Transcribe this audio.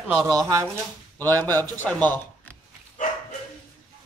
LR2 nhá. Rồi em về em chiếc size M.